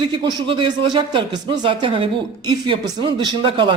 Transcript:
İki koşulda da yazılacaktır kısmı zaten hani bu if yapısının dışında kalan.